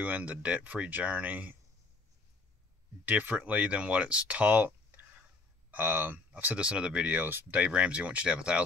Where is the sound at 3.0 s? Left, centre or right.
Right.